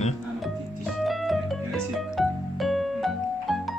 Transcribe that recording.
ティッシュ。